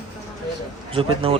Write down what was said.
झोपेतनं.